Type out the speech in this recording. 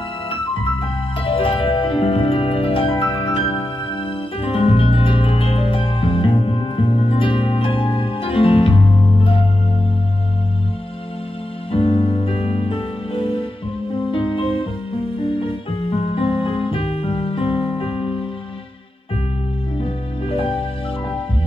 (no speech)